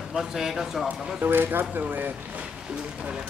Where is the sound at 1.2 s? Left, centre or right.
Right.